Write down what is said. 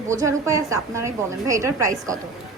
বোঝার উপায় আছে, আপনারাই বলেন ভাই, এটার প্রাইস কত?